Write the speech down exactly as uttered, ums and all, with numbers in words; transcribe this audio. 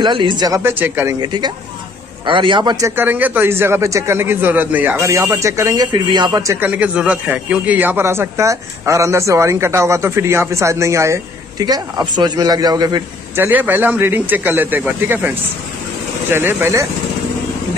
फिलहाल इस जगह पे चेक करेंगे, ठीक है। अगर यहाँ पर चेक करेंगे तो इस जगह पे चेक करने की जरूरत नहीं है। अगर यहाँ पर चेक करेंगे फिर भी यहाँ पर चेक करने की जरूरत है, क्योंकि यहाँ पर आ सकता है, अगर अंदर से वायरिंग कटा होगा तो फिर यहाँ पे शायद नहीं आए, ठीक है। आप सोच में लग जाओगे फिर। चलिए पहले हम रीडिंग चेक कर लेते हैं एक बार, ठीक है फ्रेंड्स। चलिए पहले।